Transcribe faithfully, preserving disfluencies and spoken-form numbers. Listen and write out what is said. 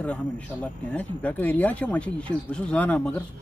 रहम इंशाअल्लाह। कह बेकार एरिया वह यह बह زانان मगर।